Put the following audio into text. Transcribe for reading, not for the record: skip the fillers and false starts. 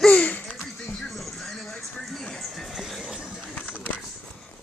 Everything your little dino expert needs to dig into dinosaurs.